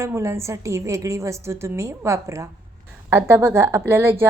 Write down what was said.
मुलांसाठी वेगळी वस्तू तुम्ही वापरा. आता बघा, आपल्याला ज्या